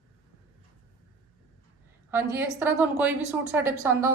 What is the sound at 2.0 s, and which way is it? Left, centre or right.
A woman's voice, centre.